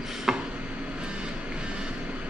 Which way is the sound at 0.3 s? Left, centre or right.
Centre.